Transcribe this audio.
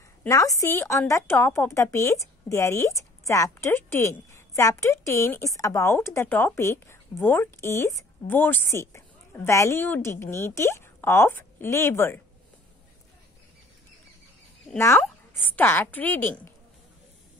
Now see on the top of the page there is chapter 10. Chapter 10 is about the topic work is worship, value dignity of labor. Now start reading.